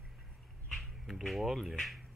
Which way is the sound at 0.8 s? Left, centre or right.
Centre.